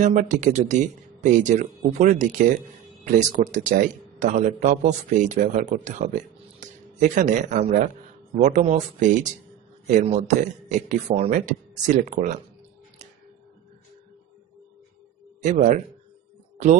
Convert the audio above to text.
নাম্বারটিকে যদি পেজের উপরের দিকে প্লেস করতে চাই তাহলে top of page ব্যবহার করতে হবে। এখানে আমরা bottom of page এর মধ্যে একটি ফরম্যাট সিলেক্ট করলাম। এবার।